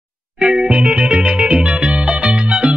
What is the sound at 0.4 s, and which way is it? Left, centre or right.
Music, centre.